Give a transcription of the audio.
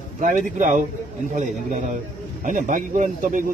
प्राविधिक कुरा हो, एन्फाले हेर्ने कुरा रह्यो होइन। बाँकी कुरा तपाईँको।